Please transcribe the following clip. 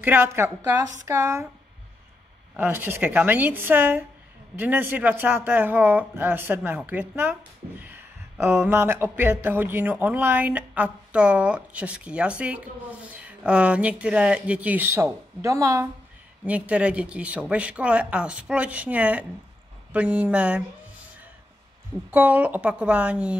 Krátká ukázka z České Kamenice. Dnes je 27. května. Máme opět hodinu online, a to český jazyk. Některé děti jsou doma, některé děti jsou ve škole a společně plníme úkol opakování.